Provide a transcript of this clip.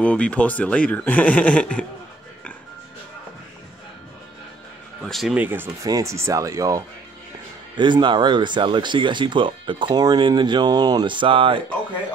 Will be posted later. Look, she making some fancy salad, y'all. It's not regular salad. Look, she put the corn in the joint on the side. Okay.